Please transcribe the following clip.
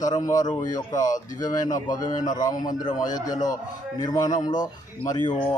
తరం వారు ఈ యొక్క దివ్యమైన భవ్యమైన రామ మందిరం అయోధ్యలో నిర్మాణంలో మరియు.